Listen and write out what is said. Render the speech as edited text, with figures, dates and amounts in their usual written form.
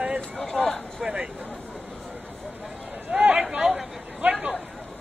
Off, Willie. Michael! Michael!